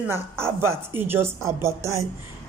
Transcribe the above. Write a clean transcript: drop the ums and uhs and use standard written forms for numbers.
Na Albert e just Albertine.